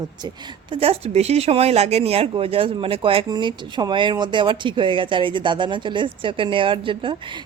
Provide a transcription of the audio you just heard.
হচ্ছে। তো জাস্ট বেশি সময় লাগেনি আর, জাস্ট মানে কয়েক মিনিট সময়ের মধ্যে আবার ঠিক হয়ে গেছে। আর এই যে দাদানা চলে এসেছে ওকে নেওয়ার জন্য।